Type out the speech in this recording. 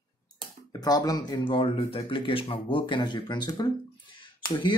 The problem involved with the application of work energy principle. So here